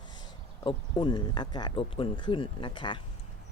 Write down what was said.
อบอุ่นอากาศอบอุ่นขึ้นนะคะ